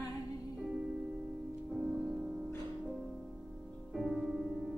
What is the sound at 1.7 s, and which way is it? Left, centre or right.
Music, centre.